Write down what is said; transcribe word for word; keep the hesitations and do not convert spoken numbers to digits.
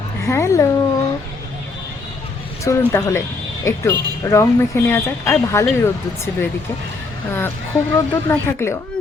Hello, চলুন তাহলে একটু রং মেখে নেওয়া যাক। আর ভালোই রোদ্দুর ছিল এদিকে, খুব রোদ্দুর না থাকলেও।